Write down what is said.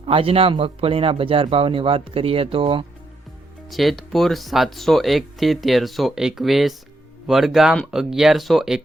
આજના મગફળીના બજાર ભાવની વાત કરીએ તો જેતપુર 701થી 1321, વડગામ 1100.